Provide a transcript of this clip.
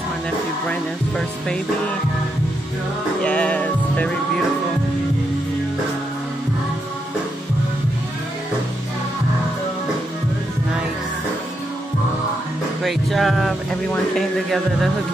My nephew Brandon's first baby. Yes, very beautiful. Nice. Great job. Everyone came together to hook